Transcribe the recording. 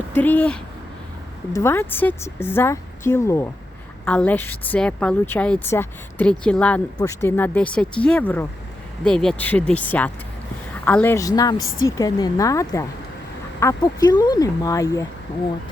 3,20 за кіло. Але ж це виходить 3 кіла почти на 10 євро, 9,60. Але ж нам стільки не треба, а по кілу немає. От.